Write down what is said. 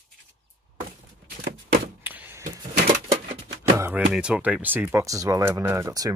I really need to update my seed box as well, haven't I? I've got too